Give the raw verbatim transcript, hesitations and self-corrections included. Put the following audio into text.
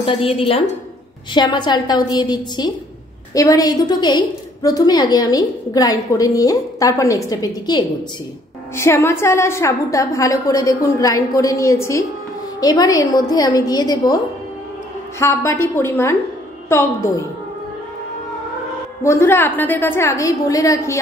দিয়ে দিলাম, শ্যামা চালটাও দিয়ে দিচ্ছি। এবারে এই দুটোকেই প্রথমে আগে আমি গ্রাইন্ড করে নিয়ে তারপর নেক্সট স্টেপের দিকে এগোচ্ছি। শ্যামা চাল আর সাবুটা ভালো করে দেখুন গ্রাইন্ড করে নিয়েছি। এবারে এর মধ্যে আমি দিয়ে দেব হাফ বাটি পরিমাণ টক দই। বন্ধুরা, আপনাদের কাছে আগেই বলে রাখি,